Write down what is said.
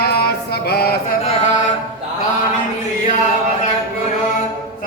सभासदः तानिन्द्रियावदः कुरु।